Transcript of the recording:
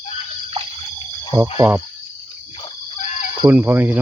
ขอขอบคุณพ่อแม่พี่น้อง